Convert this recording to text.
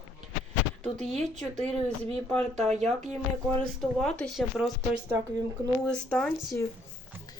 Тут є 4 USB порта. Як їми користуватися? Просто ось так вімкнули станцію.